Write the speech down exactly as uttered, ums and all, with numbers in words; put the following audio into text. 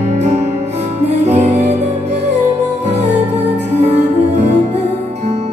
나의 눈물 모아 바다로.